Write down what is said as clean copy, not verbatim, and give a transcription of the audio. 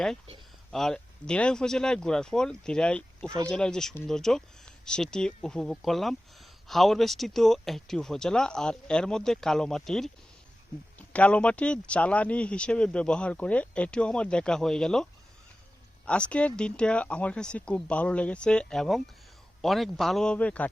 আর দিরাই উপজেলায় ঘোরার পর দিরাই উপজেলার যে সৌন্দর্য সেটি উপভোগ করলাম। হাওর বেষ্টিত একটি উপজেলা, আর এর মধ্যে কালো মাটি জ্বালানি হিসেবে ব্যবহার করে এটিও আমার দেখা হয়ে গেল। আজকের দিনটা আমার কাছে খুব ভালো লেগেছে এবং অনেক ভালোভাবে।